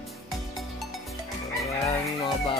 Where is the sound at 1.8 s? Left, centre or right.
Centre.